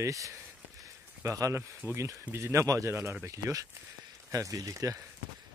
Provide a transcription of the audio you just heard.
Bakalım bugün bizi ne maceralar bekliyor. Hep birlikte.